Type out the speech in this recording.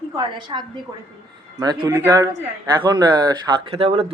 কি করা যায়, শাক দিয়ে করে ফেলি। মানে তুলিকার এখন শাক খেতে বলে।